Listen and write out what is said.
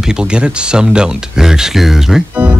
People get it, some don't. Excuse me?